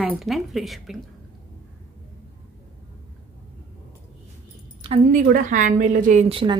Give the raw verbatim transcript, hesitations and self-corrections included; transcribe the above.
Ninety nine free shipping. అన్నీ కూడా హ్యాండ్మేడ్లో చేయించిన.